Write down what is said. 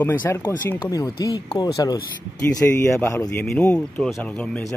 Comenzar con 5 minuticos, a los 15 días baja los 10 minutos, a los 2 meses.